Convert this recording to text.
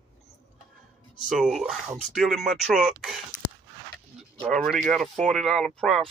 So I'm still in my truck. I already got a $40 profit.